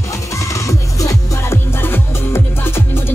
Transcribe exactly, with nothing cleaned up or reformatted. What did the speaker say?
Click clack, bada bing, bada boom. 문을.